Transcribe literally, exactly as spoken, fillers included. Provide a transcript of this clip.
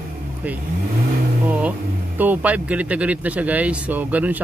Okay. Oo. two five, galit na galit na siya guys. So, ganun siya.